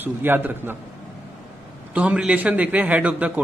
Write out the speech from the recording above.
याद रखना। तो हम रिलेशन देख रहे हैं head of the.